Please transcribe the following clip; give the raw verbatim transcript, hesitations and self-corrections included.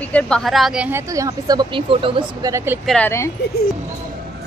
पीकर बाहर आ गए हैं, तो यहाँ पे सब अपनी फोटोज वगैरह क्लिक करा रहे हैं।